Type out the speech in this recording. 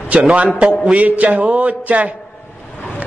ជំនាន់ពុកវាចេះអូចេះ។